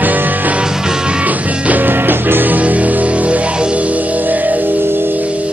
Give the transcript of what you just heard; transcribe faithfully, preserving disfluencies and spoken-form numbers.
(no speech)